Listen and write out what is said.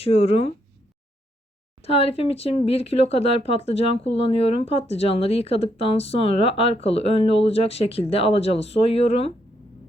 Tarifim için 1 kilo kadar patlıcan kullanıyorum. Patlıcanları yıkadıktan sonra arkalı önlü olacak şekilde alacalı soyuyorum.